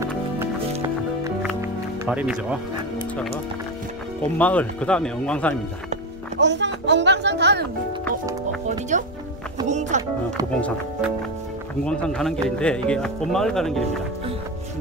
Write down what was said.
바람이죠. 저 꽃마을, 그 다음에 엄광산입니다. 엄광산 다음에 어디죠? 구봉산. 구봉산. 엄광산 가는 길인데 이게 꽃마을 가는 길입니다.